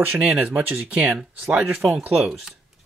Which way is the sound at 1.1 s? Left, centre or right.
Centre.